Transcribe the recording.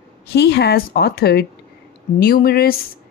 He has authored numerous